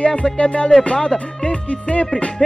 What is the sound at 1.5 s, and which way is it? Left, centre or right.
Music, left.